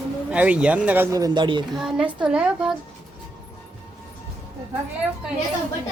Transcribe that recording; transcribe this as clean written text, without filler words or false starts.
આવી ગયા અમને કાજલબેન દાડી હતી. હા, નાસ્તો લાવ્યો ભાગ.